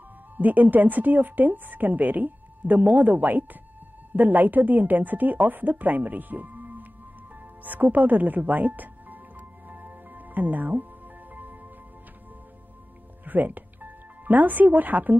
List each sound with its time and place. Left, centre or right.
0.4 s speech: right
9.7 s music: right
13.2 s music: right